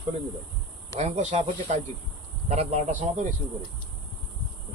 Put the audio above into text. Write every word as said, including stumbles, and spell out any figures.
ভয়ঙ্কর সাপ হচ্ছে কালচিতি, তারা রাত বারোটার সময় তো রেস্কিউ করে।